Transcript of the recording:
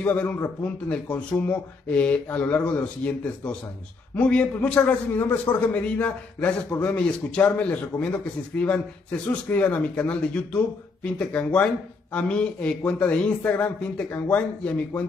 Va a haber un repunte en el consumo a lo largo de los siguientes 2 años. Muy bien, pues muchas gracias. Mi nombre es Jorge Medina. Gracias por verme y escucharme. Les recomiendo que se inscriban, se suscriban a mi canal de YouTube, FinTech and Wine, a mi cuenta de Instagram, FinTech and Wine, y a mi cuenta